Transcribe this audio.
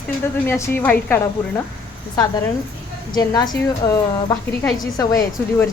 तर तुम्ही अशी व्हाईट काढा पूर्ण. साधारण ज्यांना अशी भाकरी खायची सवय आहे चुलीवर.